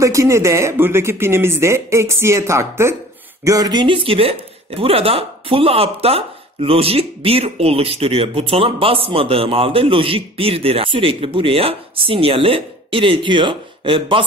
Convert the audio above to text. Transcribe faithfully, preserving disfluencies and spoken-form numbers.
Buradakini de, buradaki pinimizi de eksiye taktık. Gördüğünüz gibi burada pull up'ta lojik bir oluşturuyor. Butona basmadığım halde lojik birdir. Sürekli buraya sinyali iletiyor. Bas.